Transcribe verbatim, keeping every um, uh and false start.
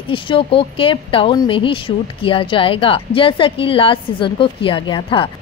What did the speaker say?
इस शो को Cape Town में ही शूट किया जाएगा, जैसा कि लास्ट सीजन को किया गया था।